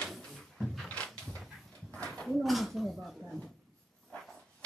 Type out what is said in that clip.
We know nothing about that.